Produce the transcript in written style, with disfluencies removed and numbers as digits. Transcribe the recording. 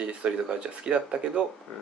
ストリートカルチャー好きだったけど、